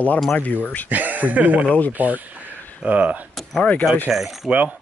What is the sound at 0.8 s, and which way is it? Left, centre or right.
Speech, right.